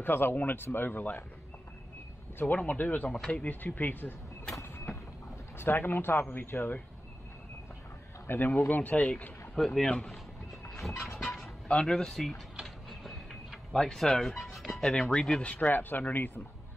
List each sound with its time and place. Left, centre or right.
0.0 s speech: left
2.5 s speech: left
3.4 s speech: left
5.6 s speech: left
8.3 s speech: left
9.6 s speech: centre
10.9 s a sound: left
11.6 s speech: centre
12.6 s mechanisms: centre
13.7 s speech: centre
15.4 s speech: left